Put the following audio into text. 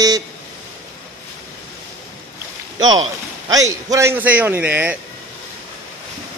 よーい、はい、フライングせんようにね。